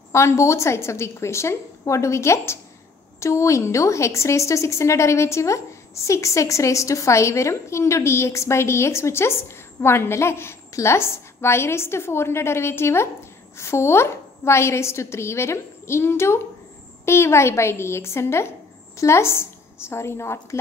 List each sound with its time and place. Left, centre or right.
0.1 s a woman's voice: left